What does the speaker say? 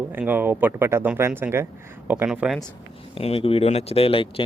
ఇంకా పట్టు పట్టేద్దాం ఫ్రెండ్స్. ఇంకా ఓకేనా ఫ్రెండ్స్, మీకు వీడియో నచ్చితే లైక్ చేయండి.